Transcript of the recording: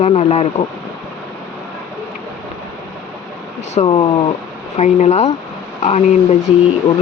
தான் நல்லாயிருக்கும். ஸோ ஃபைனலாக ஆனியன் பஜ்ஜி.